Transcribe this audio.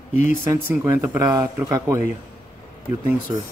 E 150 pra trocar a correia e o tensor.